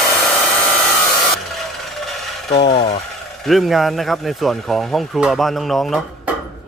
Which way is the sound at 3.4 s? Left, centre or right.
Centre.